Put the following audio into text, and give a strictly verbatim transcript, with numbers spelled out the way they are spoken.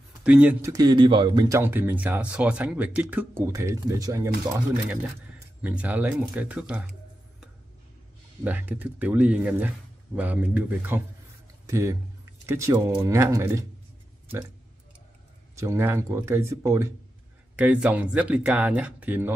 Tuy nhiên trước khi đi vào bên trong thì mình sẽ so sánh về kích thước cụ thể để cho anh em rõ hơn anh em nhé. Mình sẽ lấy một cái thước, đây, cái thước tiểu ly anh em nhé, và mình đưa về không. Thì cái chiều ngang này đi, đấy, chiều ngang của cây Zippo đi, cây dòng replica nhé, thì nó.